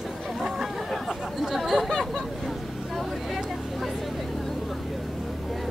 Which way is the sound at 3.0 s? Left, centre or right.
Centre.